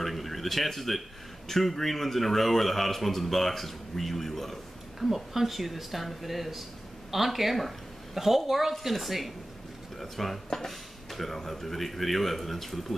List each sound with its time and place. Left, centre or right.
0.0 s a sound: centre
1.5 s a man's voice: centre
5.3 s speech: centre